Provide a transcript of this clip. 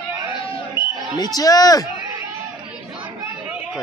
नीचे।